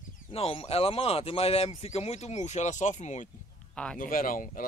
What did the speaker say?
Não, ela mantém, mas fica muito murcha, ela sofre muito. Ah, no verão. Ela